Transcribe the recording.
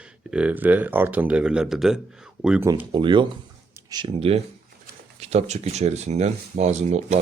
Ve artan devirlerde de uygun oluyor. Şimdi kitapçık içerisinden bazı notlar.